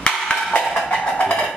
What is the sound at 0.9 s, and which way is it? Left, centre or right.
Music, left.